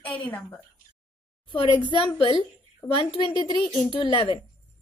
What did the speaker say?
Any number. For example, 123 into 11.